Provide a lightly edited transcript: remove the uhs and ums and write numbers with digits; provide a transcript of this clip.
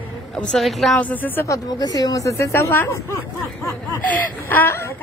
Bu sta reklama, bu sta sen sapatu, bu ka sabe ma sta sen sapatu. Ah.